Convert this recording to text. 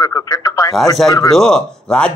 ಕೆಟ್ಟ పాయింట్. కాదు సార్, ఇప్పుడు.